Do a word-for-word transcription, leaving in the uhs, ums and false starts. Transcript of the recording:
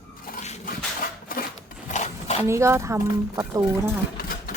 อันนี้ก็ทำประตูนะคะ